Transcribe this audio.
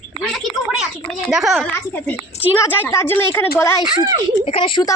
দেখো, চিনা যায় তার জন্য এখানে গলায় এখানে সুতা।